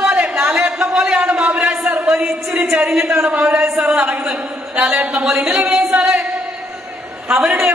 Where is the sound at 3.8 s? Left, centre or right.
Centre.